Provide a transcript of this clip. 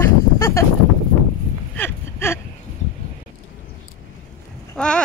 Wow.